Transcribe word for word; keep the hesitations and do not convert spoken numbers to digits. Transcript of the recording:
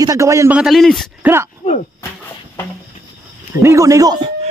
Kita gawayan mga talinis. Kana. Nigo, nigo.